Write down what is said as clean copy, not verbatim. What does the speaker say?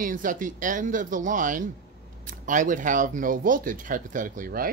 Means at the end of the line, I would have no voltage, hypothetically, right?